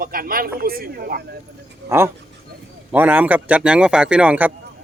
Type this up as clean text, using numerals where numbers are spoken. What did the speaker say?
ประกันมันคือบ่ซื้อว่ะ เอา หมอน้ำครับจัดหยังมาฝากพี่น้องครับ